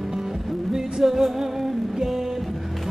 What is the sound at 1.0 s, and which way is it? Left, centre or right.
Music, centre.